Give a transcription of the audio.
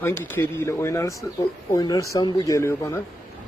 Hangi kediyle oynarsan bu geliyor bana.